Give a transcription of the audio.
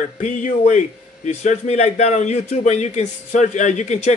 PUA. You search me like that on YouTube, and you can search. You can check.